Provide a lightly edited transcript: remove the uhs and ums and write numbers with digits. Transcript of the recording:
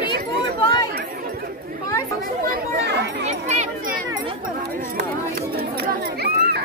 3, 4 boys. First, Anshuman Bora.